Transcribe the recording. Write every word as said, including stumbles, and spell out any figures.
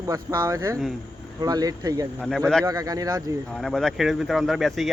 બસમાં આવે છે, હમ. થોડા લેટ થઈ ગયા છે. અને બધા- જીવા કાકાની રાહ જોઈએ. અને બધા ખેડૂત મિત્રો અંદર બેસી ગયા.